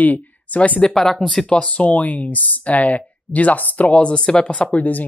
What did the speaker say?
Você vai se deparar com situações desastrosas, você vai passar por